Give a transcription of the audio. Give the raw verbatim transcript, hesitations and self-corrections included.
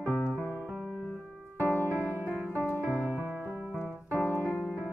(no speech)